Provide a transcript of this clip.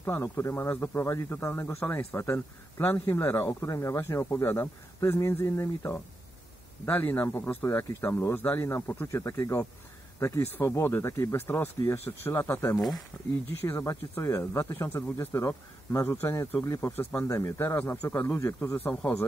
Planu, który ma nas doprowadzić do totalnego szaleństwa. Ten plan Himmlera, o którym ja właśnie opowiadam, to jest między innymi to. Dali nam po prostu jakiś tam luz, dali nam poczucie takiej swobody, takiej beztroski jeszcze 3 lata temu i dzisiaj zobaczcie, co jest. 2020 rok, narzucenie cugli poprzez pandemię. Teraz na przykład ludzie, którzy są chorzy,